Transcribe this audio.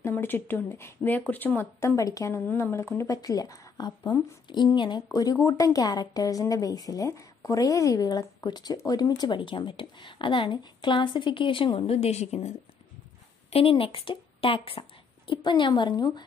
നമ്മുടെ ചുറ്റുമുണ്ട്. ഇവയെക്കുറിച്ച് മൊത്തം പഠിക്കാനൊന്നും നമ്മളെ കൊണ്ട് പറ്റില്ല. അപ്പം ഇങ്ങനെ ഒരു കൂട്ടം ക്യാരക്ടേഴ്സിന്റെ ബേസിൽ കുറേ ജീവികളെക്കുറിച്ച് ഒരുമിച്ച് പഠിക്കാൻ പറ്റും. അതാണ് ക്ലാസിഫിക്കേഷൻ കൊണ്ട് ഉദ്ദേശിക്കുന്നത്. ഇനി നെക്സ്റ്റ് ടാക്സ. ഇപ്പം ഞാൻ പറഞ്ഞു.